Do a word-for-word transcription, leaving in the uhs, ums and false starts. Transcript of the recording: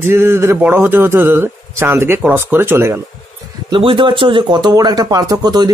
ধীরে ধীরে ধীরে বড় হতে হতে হতে হতে চাঁদকে ক্রস করে চলে গেল। তাহলে বুঝতে পারছো যে কত বড় একটা পার্থক্য তৈরি।